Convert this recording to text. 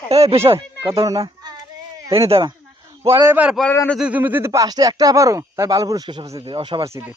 এই বিষয় কথা না, এই দাঁড়া। পরের বার পরের রাউন্ডে যদি তুমি যদি পাঁচটা একটা পারো, তার ভালো পুরস্কার সবার চেয়ে।